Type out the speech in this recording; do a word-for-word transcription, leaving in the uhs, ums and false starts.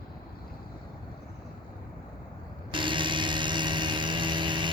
(no speech)